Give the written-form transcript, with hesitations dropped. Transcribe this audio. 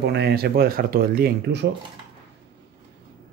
Se puede dejar todo el día incluso.